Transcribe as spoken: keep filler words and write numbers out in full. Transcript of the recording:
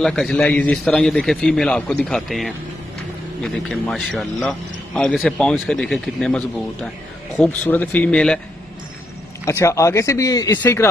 कजला है ये। जिस तरह ये देखे, फीमेल आपको दिखाते हैं। ये देखे, माशाल्लाह, आगे से पाँव इसके देखे कितने मजबूत हैं। खूबसूरत फीमेल है। अच्छा, आगे से भी इससे ही।